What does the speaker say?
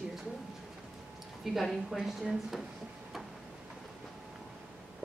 Year as well. If you got any questions?